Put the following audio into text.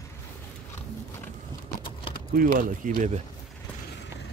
Bu yuvarlak İBB.